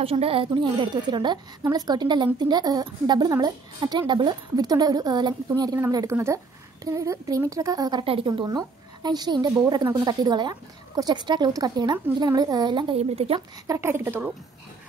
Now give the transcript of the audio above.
ആവശ്യമുണ്ട് തുണി ഞാൻ ഇവിടെ എടുത്ത് വെച്ചിട്ടുണ്ട്. നമ്മൾ സ്കേർട്ടിന്റെ ലെങ്ത്തിന്റെ ഡബിൾ, നമ്മൾ അത്രയും ഡബിൾ വിടുത്തുള്ള ഒരു തുണിയായിരിക്കണം നമ്മൾ എടുക്കുന്നത്. പിന്നെ ഒരു 3 മീറ്ററൊക്കെ കറക്റ്റായിരിക്കും തോന്നുന്നു. അതിനുശേഷം ഇതിന്റെ ബോർഡറൊക്കെ നമുക്കൊന്ന് കട്ട് ചെയ്ത് കളയാം. കുറച്ച് extra cloth cut ചെയ്യണം, എങ്കിലും നമ്മൾ എല്ലാം കഴിയുമ്പോഴത്തേക്കും കറക്റ്റായിട്ട് കിട്ടത്തുള്ളൂ.